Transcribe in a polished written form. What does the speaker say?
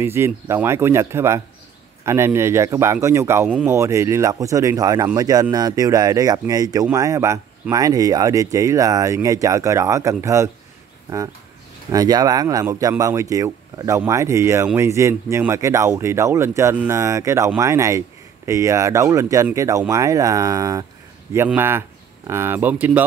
Zin, đầu máy của Nhật các bạn. Anh em và các bạn có nhu cầu muốn mua thì liên lạc qua số điện thoại nằm ở trên tiêu đề để gặp ngay chủ máy các bạn. Máy thì ở địa chỉ là ngay chợ Cờ Đỏ, Cần Thơ. Giá bán là 130 triệu. Đầu máy thì nguyên zin, nhưng mà cái đầu thì đấu lên trên cái đầu máy này thì đấu lên trên cái đầu máy là Yanmar 494.